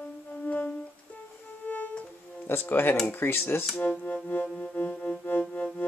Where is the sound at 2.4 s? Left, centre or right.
Left.